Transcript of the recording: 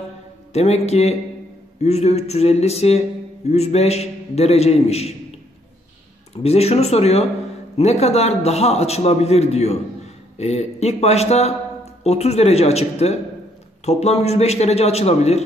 Demek ki %350'si 105 dereceymiş. Bize şunu soruyor. Ne kadar daha açılabilir diyor. İlk başta 30 derece açıktı. Toplam 105 derece açılabilir.